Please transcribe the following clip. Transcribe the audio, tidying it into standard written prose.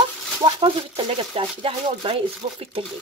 واحفظه في التلاجة بتاعتي. ده هيقعد معايا أسبوع في التلاجة.